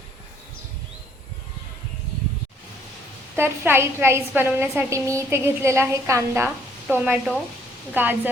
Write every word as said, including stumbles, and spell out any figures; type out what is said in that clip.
तर fried rice बनवण्यासाठी मी इथे घेतलेला आहे कांदा, टोमॅटो, गाजर.